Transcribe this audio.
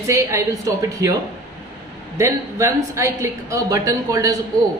Say I will stop it here. Then once I click a button called as O,